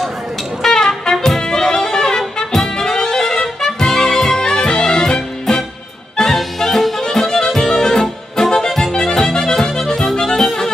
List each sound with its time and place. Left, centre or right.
0.6 s music: centre
6.2 s music: centre